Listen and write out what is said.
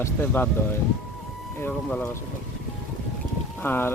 আসতে বাধ্য হয়, এরকম ভালোবাসা। আর।